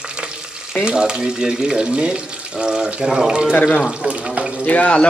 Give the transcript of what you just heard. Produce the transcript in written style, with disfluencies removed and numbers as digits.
ಸಾಸಿವೆ, ಜೀರಿಗೆ, ಎಣ್ಣೆ, ಕರಿಬೇವು. ಈಗ.